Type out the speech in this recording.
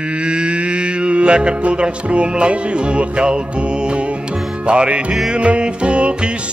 Lekker koeldrank stroom langs die hoë geldboom, waar die heuningvoeltjies.